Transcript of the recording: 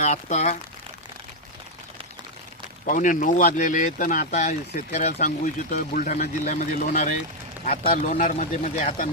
आता 8:45 वाजलेले आहेत आणि आता शेतकऱ्याला सांगू इच्छितो, बुलढाणा जिल्ह्यामध्ये लोणार आहे. आता लोणारमध्ये म्हणजे आता.